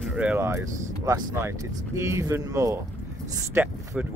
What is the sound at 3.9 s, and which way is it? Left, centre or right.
Speech, centre.